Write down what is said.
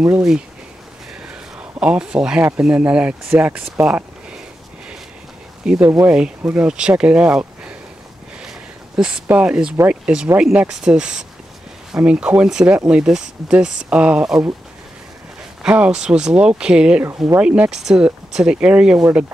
Really awful happened in that exact spot. Either way, we're going to check it out. This spot is right next to this. I mean, coincidentally, this house was located right next to the area where the